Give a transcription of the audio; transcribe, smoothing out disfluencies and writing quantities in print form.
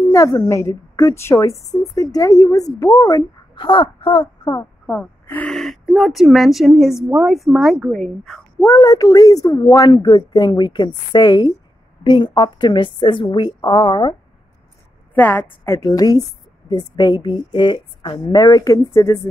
Never made a good choice since the day he was born. Ha, ha, ha, ha. Not to mention his wife, Migraine. Well, at least one good thing we can say, being optimists as we are, that at least this baby is American citizen.